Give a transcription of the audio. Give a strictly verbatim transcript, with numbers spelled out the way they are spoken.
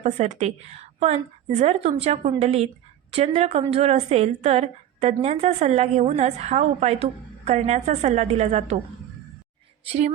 पसरते. पण जर तुमच्या कुंडलीत चंद्र कमजोर असेल तर तज्ज्ञांचा सल्ला घेऊनच हा उपाय तू करण्याचा सल्ला दिला जातो. श्री.